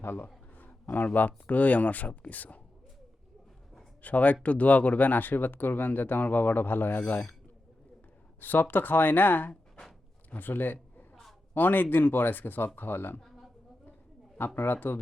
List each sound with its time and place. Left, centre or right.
0.0 s speech: left
0.5 s a sound: left
1.5 s speech: left
4.0 s speech: left
8.4 s speech: left
11.1 s a sound: centre
11.5 s speech: left
14.3 s speech: left